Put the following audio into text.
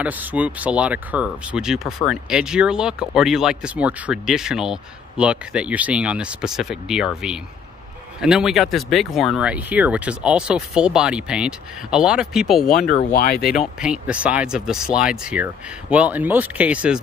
Of swoops, a lot of curves. Would you prefer an edgier look, or do you like this more traditional look that you're seeing on this specific DRV? And then we got this Bighorn right here, which is also full body paint. A lot of people wonder why they don't paint the sides of the slides here. Well, in most cases,